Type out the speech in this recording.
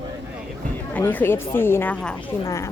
อันนี้คือ FC นะคะที่มา